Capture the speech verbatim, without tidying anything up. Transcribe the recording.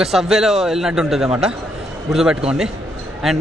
సబ్వేలో వెళ్ళినట్టు ఉంటుంది అనమాట, గుర్తుపెట్టుకోండి. అండ్.